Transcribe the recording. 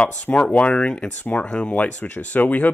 Smart wiring and smart home light switches. So we hope